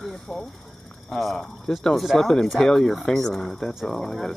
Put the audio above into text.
Just don't slip and impale your finger on it. That's all I gotta.